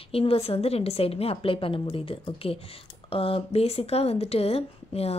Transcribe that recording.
Inverse வந்து ரெண்டு சைடுமே அப்ளை பண்ண முடியுது. ஓகே, பேசிக்காக வந்துட்டு.